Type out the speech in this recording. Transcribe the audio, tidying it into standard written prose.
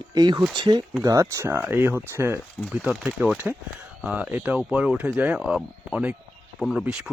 এই হচ্ছে গাছ, এই হচ্ছে ভিতর থেকে ওঠে, এটা উপরে উঠে যায় অনেক 15-20 ফুট।